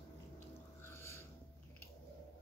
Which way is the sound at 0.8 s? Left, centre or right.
Centre.